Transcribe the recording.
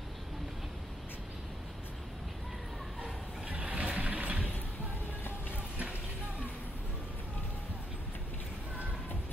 (no speech)